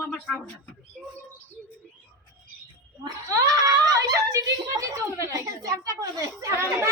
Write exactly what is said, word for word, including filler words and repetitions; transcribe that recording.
আমার সাহস আছে। এইসব চিটিংবাজি চলবে না এখানে। চ্যাপ্টা করে দে।